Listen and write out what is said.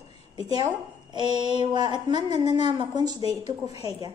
بتاعه. وأتمنى ان أنا ما اكونش ضايقتكم في حاجة.